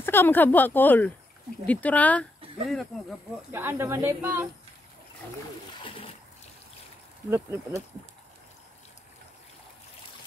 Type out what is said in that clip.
Sa ka maghabwa kol. Dito ra. Dili ra ko maghabwa. Gaan raman day pa. Lip, lip, lip.